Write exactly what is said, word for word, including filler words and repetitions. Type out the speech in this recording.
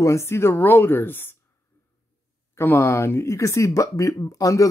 And see the rotors. Come on, you can see under.